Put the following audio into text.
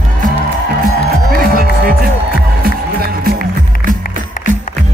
Bitte, kleines Mädchen. Nur deiner drauf.